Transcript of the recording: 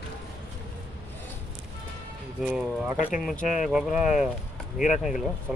ಇದು ಹಾಕೋಕ್ಕಿಂತ ಮುಂಚೆ ಗೊಬ್ಬರ ನೀರು ಹಾಕಂಗಿಲ್ವ?